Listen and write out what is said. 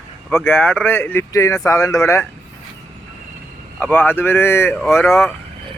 അപ്പോൾ girder lift ചെയ്യുന്ന സാധനം ഉണ്ട് ഇവിടെ. അപ്പോൾ അതുവരെ ഓരോ